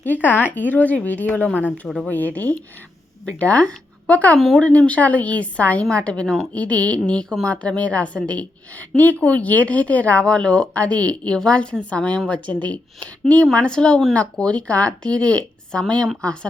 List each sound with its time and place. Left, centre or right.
0.0 s speech: left
4.4 s speech: centre
4.8 s speech: left
6.2 s a woman's voice: centre
6.5 s speech: left